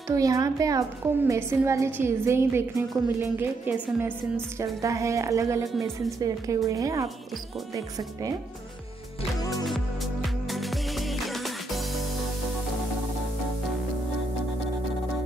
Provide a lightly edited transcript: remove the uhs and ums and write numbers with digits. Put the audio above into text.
तो यहाँ पे आपको मशीन वाली चीज़ें ही देखने को मिलेंगे, कैसे मशीन्स चलता है, अलग अलग मशीन्स भी रखे हुए हैं, आप उसको देख सकते हैं।